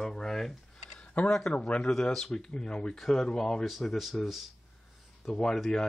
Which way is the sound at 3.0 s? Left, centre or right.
Centre.